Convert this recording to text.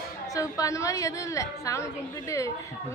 So இப்போ அந்த மாதிரி எதுவும் இல்லை. சாமி கும்பிட்டுட்டு.